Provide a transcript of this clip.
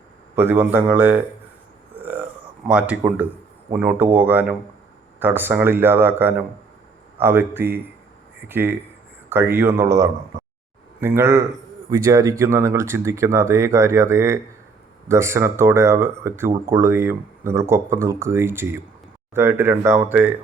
പ്രതിബന്ധങ്ങളെ മാറ്റിക്കൊണ്ട് മുന്നോട്ട് പോകാനും തടസ്സങ്ങളില്ലാതാക്കാനും ആ വ്യക്തിക്ക് കഴിയുമെന്നുള്ളതാണ്. നിങ്ങൾ വിചാരിക്കുന്ന, നിങ്ങൾ ചിന്തിക്കുന്ന അതേ കാര്യം അതേ ദർശനത്തോടെ ആ വ്യക്തി ഉൾക്കൊള്ളുകയും നിങ്ങൾക്കൊപ്പം നിൽക്കുകയും ചെയ്യും. അടുത്തതായിട്ട് രണ്ടാമത്തെ.